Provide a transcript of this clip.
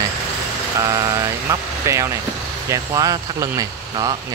Móc treo này, dây khóa thắt lưng này. Đó.